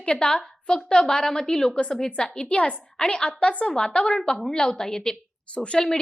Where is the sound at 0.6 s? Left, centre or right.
Left.